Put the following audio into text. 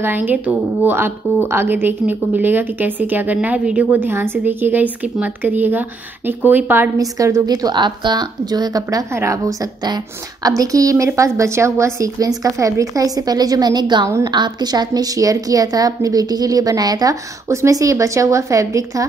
लगाएंगे तो वो आपको आगे देखने को मिलेगा कि कैसे क्या करना है। वीडियो को ध्यान से देखिएगा, स्किप मत करिएगा, नहीं कोई पार्ट मिस कर दोगे तो आपका जो है कपड़ा ख़राब हो सकता है। अब देखिए ये मेरे पास बचा हुआ सीक्वेंस का फैब्रिक था। इससे पहले जो मैंने गाउन आपके साथ में शेयर किया था, अपनी बेटी के लिए बनाया था, उसमें से ये बचा हुआ फैब्रिक था।